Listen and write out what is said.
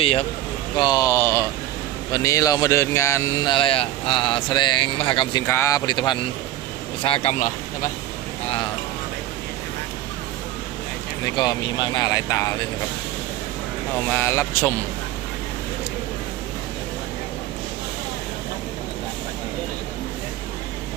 ครับก็ วันนี้เรามาเดินงานอะไรอ่ะแสดงมหกรรมสินค้าผลิตภัณฑ์ อุตสาหกรรมเหรอใช่ไหม นี่ก็มีมากหน้าหลายตาเลยนะครับ เอามารับชม